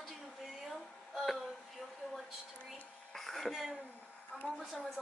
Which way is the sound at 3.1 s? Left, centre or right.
Centre.